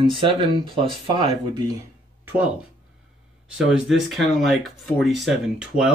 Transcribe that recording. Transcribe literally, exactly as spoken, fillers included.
And seven plus five would be twelve. So is this kind of like forty-seven twelve?